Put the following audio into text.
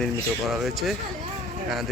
নির্মিত করা হয়েছে।